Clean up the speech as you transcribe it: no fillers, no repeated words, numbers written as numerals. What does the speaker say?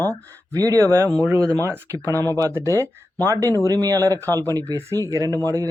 வீடியோவை முழுவதுமாக ஸ்கிப் பண்ணாமல் பார்த்துட்டு மாட்டின் உரிமையாளரை கால் பண்ணி பேசி இரண்டு மாடுகள்.